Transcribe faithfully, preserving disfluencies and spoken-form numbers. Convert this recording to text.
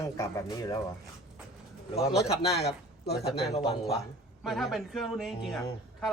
กลับแบบนี้อยู่แล้วเหรอหรือว่าร ถขับหน้าครับรถขับหน้าก็วางขวาง ไม่ถ้าเป็นเครื่องรุ่นนี้จริงๆอ่ะ อืม ถ้า